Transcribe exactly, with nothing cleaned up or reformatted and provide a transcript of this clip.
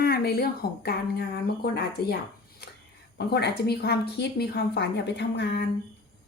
ากๆในเรื่องของการงานบางคนอาจจะอยาก บางคนอาจจะมีความคิดมีความฝันอยากไปทำงาน